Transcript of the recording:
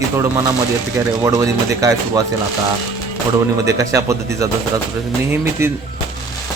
की थोडं मनामध्ये येतं की अरे, वडवणीमध्ये काय सुरू असेल आता, वडवणीमध्ये कशा पद्धतीचा दसरा सुरू असेल. नेहमी ती.